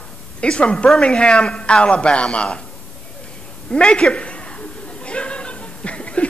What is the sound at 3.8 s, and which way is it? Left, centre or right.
Speech, centre.